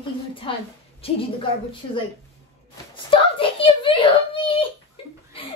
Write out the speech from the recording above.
Taking her time changing the garbage. She was like, "Stop taking a video of me!"